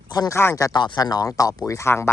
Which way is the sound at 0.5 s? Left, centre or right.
Left.